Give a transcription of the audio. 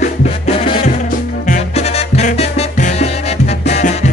(no speech)